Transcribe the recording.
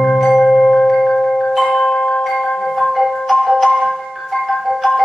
(no speech)